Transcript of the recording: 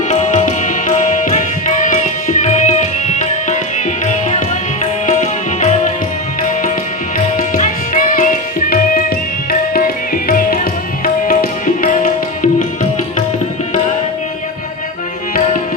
ಅಷ್ಟ ಐಶ್ವರ್ಯ ನೀಡುವ ದೇವಿಯ ಒಲಿಸಿಕೊಂಡವನು. ಅಷ್ಟ ಐಶ್ವರ್ಯ ನೀಡುವ ದೇವಿಯ ಒಲಿಸಿಕೊಂಡವನು. ಭಗವಾದಿಯ ಭಗವಂತ.